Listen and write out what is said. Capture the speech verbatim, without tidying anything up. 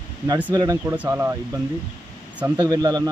నడిచి వెళ్ళడం కూడా చాలా ఇబ్బంది. సంతకు వెళ్ళాలన్నా.